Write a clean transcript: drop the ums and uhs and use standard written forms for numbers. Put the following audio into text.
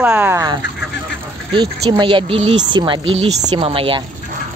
Идти моя белиссима, белиссима моя.